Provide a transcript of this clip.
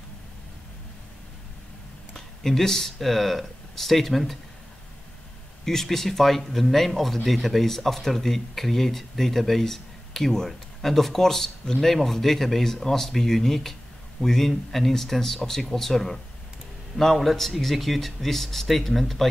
In this statement, you specify the name of the database after the create database keyword. And of course, the name of the database must be unique within an instance of SQL Server. Now let's execute this statement by